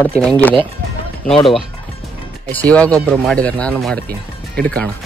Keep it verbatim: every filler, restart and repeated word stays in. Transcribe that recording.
ನೋಡ್ತೀನಿ ಹೆಂಗಿದೆ ನೋಡುವ. ಇವಾಗೊಬ್ರು ಮಾಡಿದಾರೆ, ನಾನು ಮಾಡ್ತೀನಿ, ಹಿಡ್ಕೋಣ.